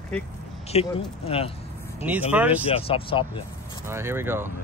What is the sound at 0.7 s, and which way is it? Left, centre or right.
Speech, left.